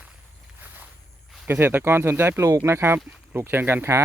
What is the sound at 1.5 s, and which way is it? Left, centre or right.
Speech, right.